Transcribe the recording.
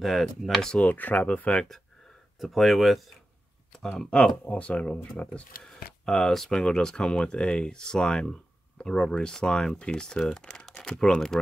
That nice little trap effect to play with. Oh, also I almost forgot this. Spengler does come with a slime, a rubbery slime piece to put on the ground.